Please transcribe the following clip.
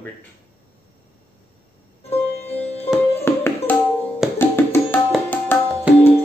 Bit.